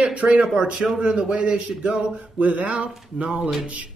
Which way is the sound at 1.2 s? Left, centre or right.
Right.